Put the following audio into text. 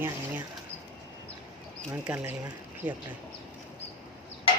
เงี้ยอย่างเงี้ย เหมือนกันเลยเห็นไหมเพียบเลย